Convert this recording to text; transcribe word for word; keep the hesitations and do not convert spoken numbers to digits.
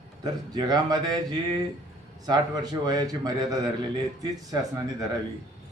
तर जगामध्ये जी साठ वर्ष वयाची मर्यादा धरलेली आहे, तीच शासनाने धरावी.